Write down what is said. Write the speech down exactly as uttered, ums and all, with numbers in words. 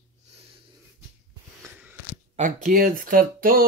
Aquí está todo.